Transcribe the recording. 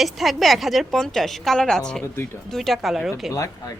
Price থাকবে 1050। Colour আছে দুইটা। দুইটা কালার, ওকে। ব্ল্যাক আর।